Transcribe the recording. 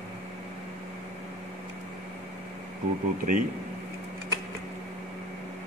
223.